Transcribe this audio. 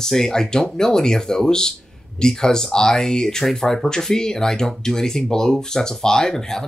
Say, I don't know any of those because I train for hypertrophy and I don't do anything below sets of 5 and haven't.